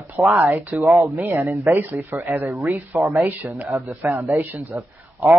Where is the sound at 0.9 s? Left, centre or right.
Right.